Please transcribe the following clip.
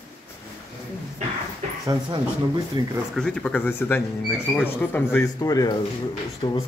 Сан Саныч, ну быстренько расскажите, пока заседание не началось, что там за история, что вы